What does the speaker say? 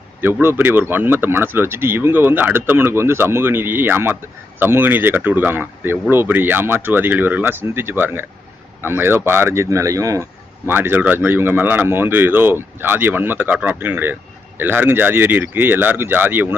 எவ்வளோ பெரிய ஒரு வன்மத்தை மனசில் வச்சுட்டு இவங்க வந்து அடுத்தவனுக்கு வந்து சமூக நீதியை கற்றுக் கொடுக்காங்களாம். இது எவ்வளோ பெரிய ஏமாற்றுவாதிகள் இவர்கள்லாம் சிந்திச்சு பாருங்கள். நம்ம ஏதோ பாரஞ்சித் மேலேயும் மாரி செல்வராஜ் மேலே இவங்க மேலாம் நம்ம வந்து ஏதோ ஜாதிய வன்மத்தை காட்டுறோம் அப்படின்னு கிடையாது. எல்லாருக்கும் ஜாதி வெறி இருக்குது, எல்லாருக்கும் ஜாதிய உணர்வு.